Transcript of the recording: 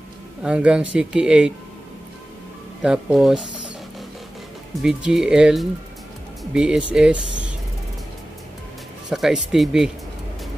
Hanggang CK8. Tapos BGL, BSS, saka STB.